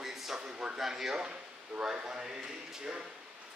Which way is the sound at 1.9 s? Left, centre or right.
Right.